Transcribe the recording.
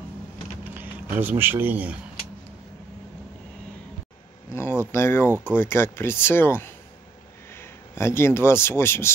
Размышления. Ну вот, навел кое-как прицел. 1.28.